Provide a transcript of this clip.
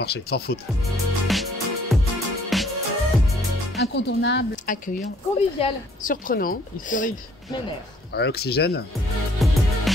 Marché, sans faute. Incontournable, accueillant, convivial, surprenant, historique, Plein air. Ouais, oxygène.